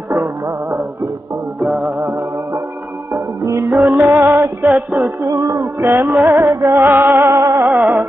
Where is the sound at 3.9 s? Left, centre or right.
Right.